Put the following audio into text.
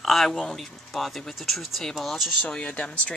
I won't even bother with the truth table. I'll just show you a demonstration.